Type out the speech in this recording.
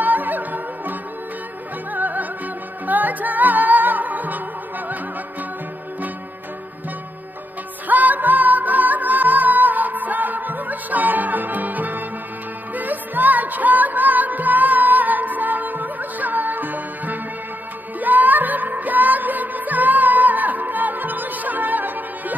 Ay canım. Sabahlara salmışam, üstə kəməngər salmışam, yarım gedib tək qalmışam.